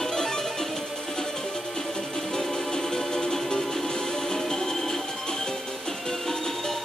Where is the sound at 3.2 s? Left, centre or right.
Centre.